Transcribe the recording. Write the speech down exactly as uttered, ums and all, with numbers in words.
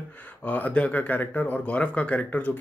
अद्या का कैरेक्टर और गौरव का कैरेक्टर जो।